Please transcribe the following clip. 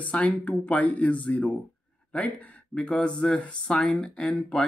Sine 2 pi is 0, right? Because sine n pi